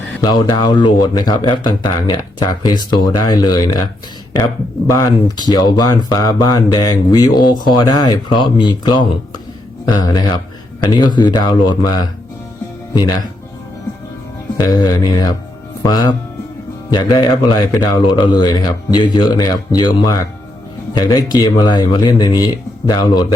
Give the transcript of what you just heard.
เราดาวน์โหลดนะครับแอปต่างๆเนี่ยจาก Play Store ได้เลยนะ แอปบ้านเขียวบ้านฟ้าบ้านแดง VO Call ได้เพราะมีกล้อง นะครับ อันนี้ก็คือดาวน์โหลดมา นี่นะ เออ นี่นะครับฟ้าบ อยากได้แอปอะไรไปดาวน์โหลดเอาเลยนะครับ เยอะๆนะครับ เยอะมาก อยากได้เกมอะไรมาเล่นในนี้ดาวน์โหลด